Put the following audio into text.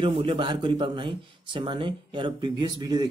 ମୂଲ୍ୟ ବାହାର କରିପାରୁନାହିଁ, ସେମାନେ ଏହାର ପ୍ରିଭିୟସ୍ ଭିଡ଼ିଓ।